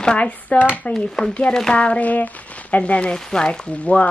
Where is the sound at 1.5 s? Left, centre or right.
Centre.